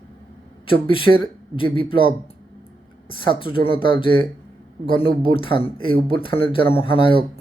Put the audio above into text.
24-এর যে বিপ্লব, ছাত্র জনতার যে গণ অভ্যুত্থান, এই অভ্যুত্থানের যারা মহানায়ক।